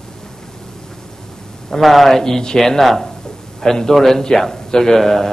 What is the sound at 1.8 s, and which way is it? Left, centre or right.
A man's voice, centre.